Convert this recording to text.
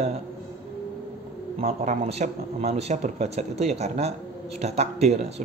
Orang manusia berbuat jahat itu ya karena sudah takdir.